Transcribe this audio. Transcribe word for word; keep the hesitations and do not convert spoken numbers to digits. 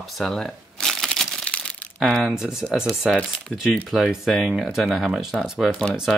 Upsell it. And as, as I said, the Duplo thing, I don't know how much that's worth on its own.